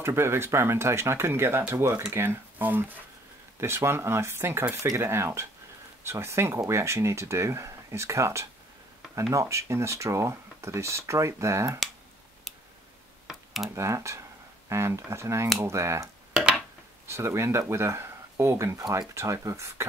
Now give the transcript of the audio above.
After a bit of experimentation, I couldn't get that to work again on this one, and I think I figured it out. So I think what we actually need to do is cut a notch in the straw that is straight there, like that, and at an angle there, so that we end up with a organ pipe type of